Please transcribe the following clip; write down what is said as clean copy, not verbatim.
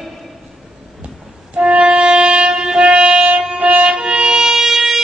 (no speech)